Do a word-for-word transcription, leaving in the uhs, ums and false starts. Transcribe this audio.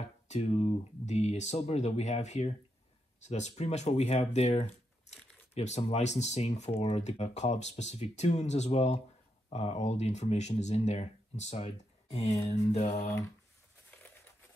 To the silver that we have here. So that's pretty much what we have there. We have some licensing for the Cobb specific tunes as well. Uh, all the information is in there inside. And uh,